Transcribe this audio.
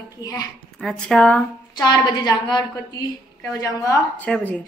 की है। अच्छा। 4 बजे जाऊंगा और कति क्या बजे जाऊंगा? 6 बजे।